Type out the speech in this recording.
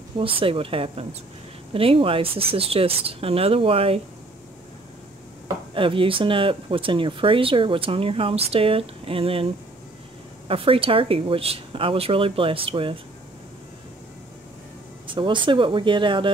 We'll see what happens. But anyways, this is just another way of using up what's in your freezer, what's on your homestead, and then a free turkey, which I was really blessed with. So we'll see what we get out